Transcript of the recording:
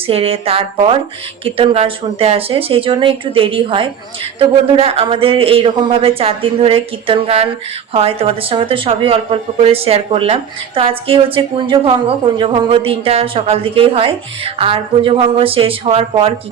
সেরে তারপর কীর্তন গান শুনতে আসে, সেই জন্য একটু দেরি হয়। তো বন্ধুরা, আমাদের এইরকমভাবে 4 দিন ধরে কীর্তন গান হয়, তোমাদের সঙ্গে তো সবই অল্প অল্প করে শেয়ার করলাম। তো আজকে হচ্ছে কুঞ্জভঙ্গ। কুঞ্জভঙ্গ দিনটা সকাল দিকেই হয়, আর কুঞ্জভঙ্গ শেষ হওয়ার পর কি